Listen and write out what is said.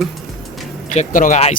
Check કરો guys.